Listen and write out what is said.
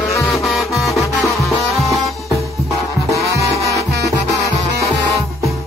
(no speech)